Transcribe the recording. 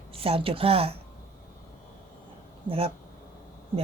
3.5 นะครับ